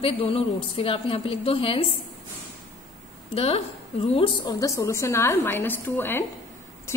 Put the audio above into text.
पे दोनों रूट्स, फिर आप यहाँ पे लिख दो hence the roots of the solution are -2 and 3।